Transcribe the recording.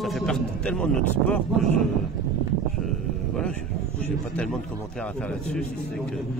Ça fait partie tellement de notre sport que voilà, j'ai pas tellement de commentaires à faire là-dessus, si ce n'est que.